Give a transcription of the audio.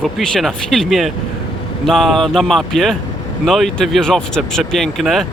W opisie, na filmie, na mapie. No i te wieżowce przepiękne.